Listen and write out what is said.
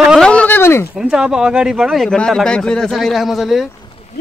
जलाउनु कहीँ पनि। हुन्छ, अब अगाडिबाट एक घन्टा लाग्छ। बाइक गइरहेछ, आइरहेको मजाले।